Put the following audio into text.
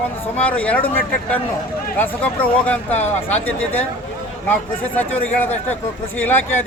ಒಂದು ಸುಮಾರು 2 metric ton ರಸಗೊಬ್ಬರ ಹೋಗೋಂಥ ಸಾಧ್ಯತೆ ಇದೆ. ನಾವು ಕೃಷಿ ಸಚಿವರಿಗೆ ಹೇಳೋದಷ್ಟೇ, ಕೃಷಿ ಇಲಾಖೆ.